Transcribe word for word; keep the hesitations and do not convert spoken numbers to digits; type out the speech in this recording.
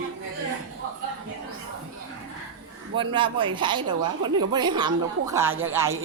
บนว่าบ่ให้ถ่ายดอกว่าเพิ่นก็บ่ได้ห้ามดอกผู้ขาอยากอาย。